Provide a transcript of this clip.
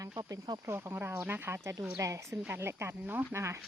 ก็เป็นครอบครัวของเรานะคะ จะดูแลซึ่งกันและกันเนาะนะคะ